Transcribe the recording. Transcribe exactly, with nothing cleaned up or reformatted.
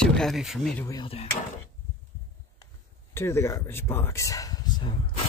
Too heavy for me to wheel down to the garbage box. So.